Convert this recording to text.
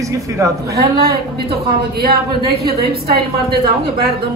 इसकी फिर रात में। है ना, भी तो खावेगी। आप देखिए तो स्टाइल मारते जाओगे बाहर दम।